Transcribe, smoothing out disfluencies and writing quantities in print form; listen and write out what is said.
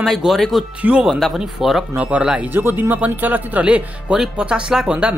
कमाई गरेको थियो भन्दा पनि फरक नपर्ला। हिजोको दिनमा पनि चलचित्रले करिब 50 लाख भन्दा।